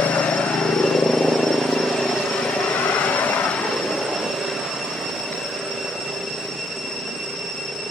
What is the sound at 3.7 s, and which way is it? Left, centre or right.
Vehicle, centre.